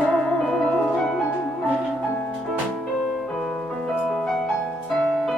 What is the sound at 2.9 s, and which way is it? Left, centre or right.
Music, centre.